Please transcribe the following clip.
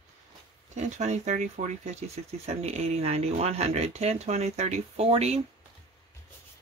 10, 20, 30, 40, 50, 60, 70, 80, 90, 100, 10, 20, 30, 40.